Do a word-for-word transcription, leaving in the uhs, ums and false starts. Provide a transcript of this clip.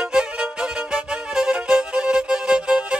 (no speech)